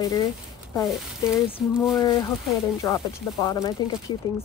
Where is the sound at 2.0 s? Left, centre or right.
Centre.